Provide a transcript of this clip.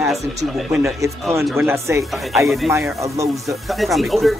Ass into a winner. It's pun when I say I admire Aloza.